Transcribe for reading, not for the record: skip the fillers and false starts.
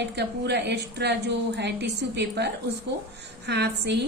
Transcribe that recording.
का पूरा एक्स्ट्रा जो है टिश्यू पेपर उसको हाथ से ही।